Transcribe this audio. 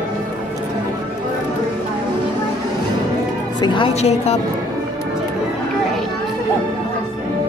Say hi, Jacob. Great.